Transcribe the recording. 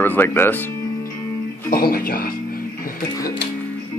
Was like this. Oh my god.